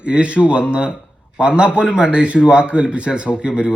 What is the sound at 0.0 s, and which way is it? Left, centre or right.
A man's voice, right.